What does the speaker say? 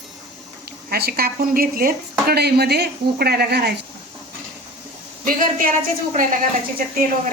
असे कापून घेतलेत. कढईमध्ये उकडायला घालायचे, बिगर तेलाचेच उकडायला घालायचे, त्याच्यात तेल वगैरे.